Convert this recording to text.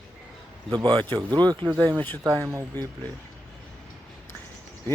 До багатьох других людей ми читаємо в Біблії.